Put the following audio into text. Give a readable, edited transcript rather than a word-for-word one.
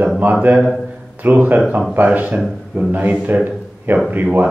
The mother, through her compassion, united everyone.